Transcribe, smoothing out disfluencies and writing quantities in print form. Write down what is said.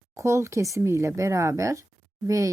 Kol kesimiyle beraber V.